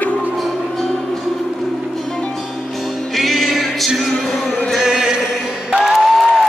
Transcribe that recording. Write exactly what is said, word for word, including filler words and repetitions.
Here today.